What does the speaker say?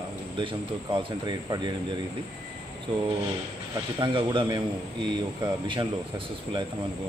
ఉద్దేశంతో call centre ఏర్పాటు చేయడం జరిగింది. సో ఖచ్చితంగా కూడా మేము ఈ యొక్క మిషన్లో సక్సెస్ఫుల్ అవుతామని.